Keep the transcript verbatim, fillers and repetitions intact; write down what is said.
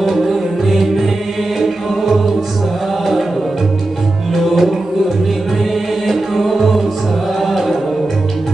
નિમેતો સારો, લોક નિમેતો સારો.